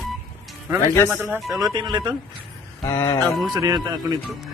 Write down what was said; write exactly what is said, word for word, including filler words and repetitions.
Maraming salamat tol ha. Ulitin ulit tol. Ah, Abuso na yata ako nito.